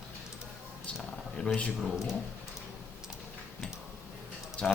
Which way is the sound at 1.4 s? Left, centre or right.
Centre.